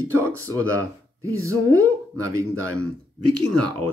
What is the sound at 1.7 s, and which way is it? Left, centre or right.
Speech, right.